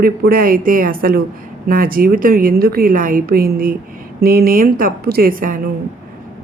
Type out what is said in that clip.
ఇప్పుడిప్పుడే అయితే అసలు నా జీవితం ఎందుకు ఇలా అయిపోయింది? నేనేం తప్పు చేశాను?